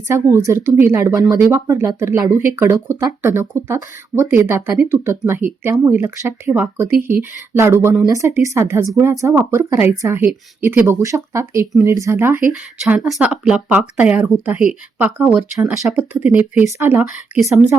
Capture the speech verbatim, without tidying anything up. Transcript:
गूळ जर तुम्ही लाडवांमध्ये वापरला तर लाडू हे कडक होतात, टणक होतात व ते दाताने तुटत नाही. त्यामुळे लक्षात ठेवा, कधीही लाडू बनवण्यासाठी साधाच गुळाचा वापर करायचा आहे. इथे बघू शकतात, एक मिनिट झाला आहे, छान असा आपला पाक तयार होत आहे. पाकावर छान अशा पद्धतीने फेस आला की समजा.